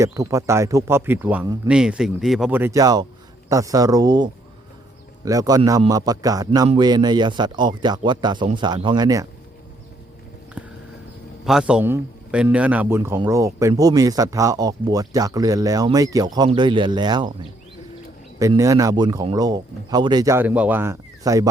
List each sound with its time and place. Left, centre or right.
0.0 s a man's voice: centre
10.6 s a sound: centre
11.4 s a man's voice: centre
18.3 s a man's voice: centre